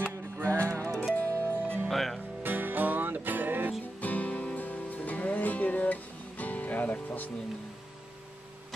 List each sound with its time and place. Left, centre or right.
0.4 s music: right
1.9 s music: centre
2.4 s music: right
4.0 s music: left